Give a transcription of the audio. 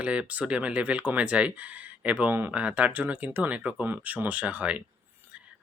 সোডিয়ামের লেভেল কমে যায় এবং তার জন্য কিন্তু অনেক রকম সমস্যা হয়।